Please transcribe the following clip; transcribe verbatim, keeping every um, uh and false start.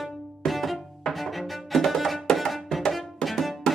(no speech)